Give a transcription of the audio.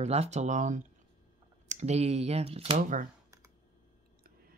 Left alone, yeah, it's over.